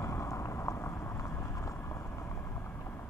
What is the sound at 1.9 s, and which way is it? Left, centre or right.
Vehicle, left.